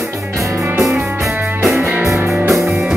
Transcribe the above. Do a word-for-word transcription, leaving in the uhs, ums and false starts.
(no speech)